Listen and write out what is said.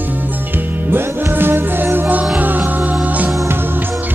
Whether they want.